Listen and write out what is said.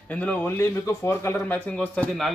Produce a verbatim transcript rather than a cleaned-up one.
ఇందులో ఓన్లీ మీకు four colour matching వస్తుంది. నాలుగు.